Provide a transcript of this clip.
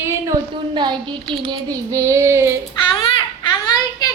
নতুন নাইটি কিনে দিবে? আমাকে।